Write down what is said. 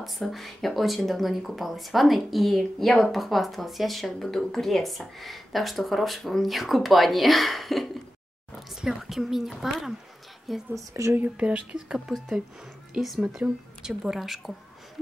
Я очень давно не купалась в ванной, и я вот похвасталась, я сейчас буду греться. Так что хорошего мне купания. С легким мини-баром я здесь жую пирожки с капустой и смотрю Чебурашку.